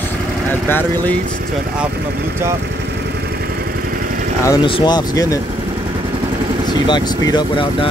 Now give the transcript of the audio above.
Has battery leads to an Optima Bluetop. Out in the swamps getting it. See if I can speed up without dying.